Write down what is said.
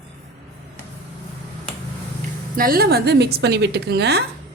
நல்லா வந்து மிக்ஸ் பண்ணி விட்டுக்குங்க.